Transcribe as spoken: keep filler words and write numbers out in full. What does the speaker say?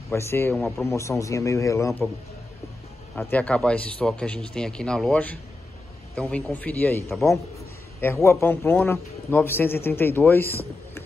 Vai ser uma promoçãozinha meio relâmpago até acabar esse estoque que a gente tem aqui na loja. Então vem conferir aí, tá bom? É Rua Pamplona, novecentos e trinta e dois.